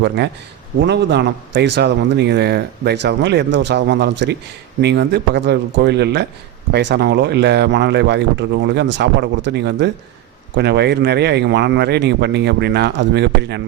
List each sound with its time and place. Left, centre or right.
0.8 s a man's voice: right